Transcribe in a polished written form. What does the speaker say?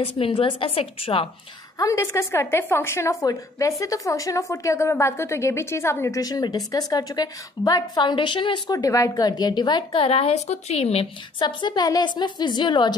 Minerals etcetera. हम discuss करते हैं function of food. वैसे तो function of food की अगर मैं बात करूँ तो ये भी चीज़ आप न्यूट्रिशन में डिस्कस कर चुके हैं, बट फाउंडेशन में इसको डिवाइड कर दिया। डिवाइड करा है इसको थ्री में। सबसे पहले इसमें फिजियोलॉजिकल।